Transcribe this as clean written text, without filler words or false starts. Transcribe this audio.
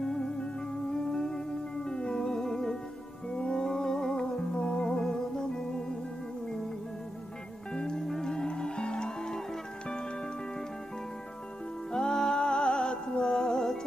Oh, mon amour. À toi.